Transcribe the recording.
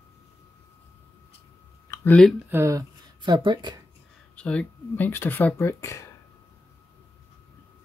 fabric, so it makes the fabric.